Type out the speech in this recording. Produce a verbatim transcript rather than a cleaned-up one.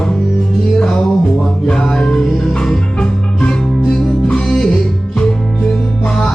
ที่เราห่วงใย คิดถึงพี่คิดถึงป้า